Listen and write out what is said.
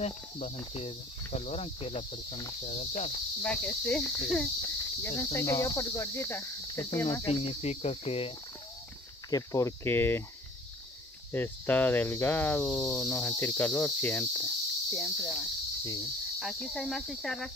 Va a sentir calor aunque la persona sea delgada. Va que sí. Sí. Yo pensé que yo por gordita. Eso no significa que porque está delgado no sentir calor siempre. Siempre va. Sí. Aquí hay más chicharras.